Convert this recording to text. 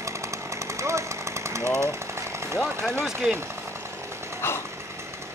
Los! Ja. Ja, kann losgehen.